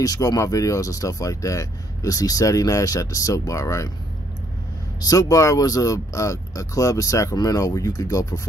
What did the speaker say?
You scroll my videos and stuff like that, you'll see Seddy Nash at the Silk Bar, right? Silk Bar was a club in Sacramento where you could go perform.